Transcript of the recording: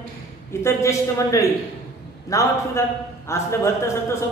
इतर ज्येष्ठ मंडळी नाव ठेवतात, असलं भलतं सलतं.